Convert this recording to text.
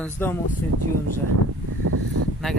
Z domu stwierdziłem, że nagram.